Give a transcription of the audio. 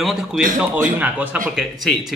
Hemos descubierto hoy una cosa porque, sí,